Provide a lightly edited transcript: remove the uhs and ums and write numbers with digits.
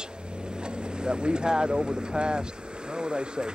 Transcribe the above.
That we've had over the past, what would I say,